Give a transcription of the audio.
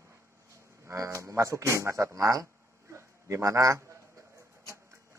Memasuki masa tenang, di mana.